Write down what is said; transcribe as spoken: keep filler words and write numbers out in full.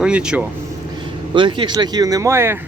Ну нічого. Легких шляхів немає.